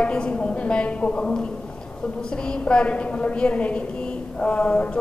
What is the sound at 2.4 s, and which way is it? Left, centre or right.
A woman's voice, centre.